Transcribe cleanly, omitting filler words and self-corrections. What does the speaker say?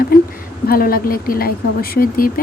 ভালো লাগলে একটি লাইক অবশ্যই দিবেন।